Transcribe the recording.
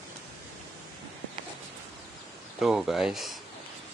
Tuh guys.